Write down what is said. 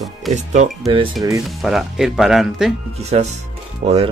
Esto debe servir para el parante y quizás poder.